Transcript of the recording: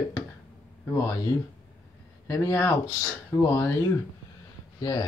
Who are you? Let me out. Who are you? Yeah.